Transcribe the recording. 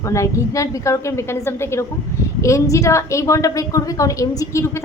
মানে গ্রিগনার্ড বিকারকের মেকানিজমটা কীরকম? এমজিটা এই বন্ডটা ব্রেক করবে, কারণ এমজি কী রূপে?